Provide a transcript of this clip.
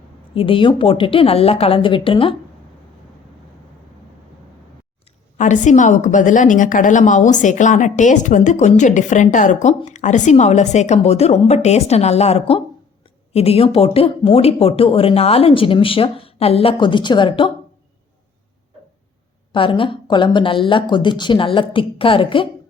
இதையும் போட்டுட்டு நல்லா கலந்து விட்டுருங்க. அரிசி மாவுக்கு பதிலாக நீங்கள் கடலை மாவும் சேர்க்கலாம். ஆனால் டேஸ்ட் வந்து கொஞ்சம் டிஃப்ரெண்ட்டாக இருக்கும். அரிசி மாவில் சேர்க்கும் போது ரொம்ப டேஸ்ட்டு நல்லாயிருக்கும். இதையும் போட்டு மூடி போட்டு ஒரு 4-5 நிமிஷம் நல்லா கொதித்து வரட்டும். பாருங்கள், குழம்பு நல்லா கொதித்து நல்லா திக்காக இருக்குது.